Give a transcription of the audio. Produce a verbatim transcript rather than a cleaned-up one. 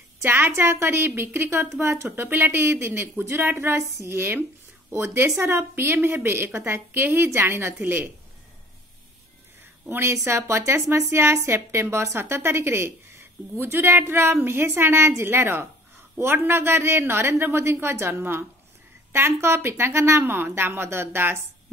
ଚା ଚା କରି ବିକ୍ରି କରୁଥିବା ଛୋଟ ପିଲାଟି ଦିନେ ଗୁଜୁରାଟର ସିଏମ୍ ଓ ଦେଶର ପିଏମ୍ ହେବେ, ଏକଥା କେହି ଜାଣିନଥିଲେ। ଉଣେଇଶହ ପଚାଶ ମସିହା ସେପ୍ଟେମ୍ବର ସତର ତାରିଖରେ ଗୁଜୁରାଟର ମେହେସାଣା ଜିଲ୍ଲାର ୱଡନଗରରେ ନରେନ୍ଦ୍ର ମୋଦିଙ୍କ ଜନ୍ମ। ତାଙ୍କ ପିତାଙ୍କ ନାମ ଦାମୋଦର ଦାସ।